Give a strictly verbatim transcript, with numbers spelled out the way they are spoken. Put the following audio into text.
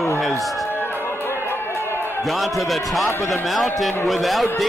Has gone to the top of the mountain without.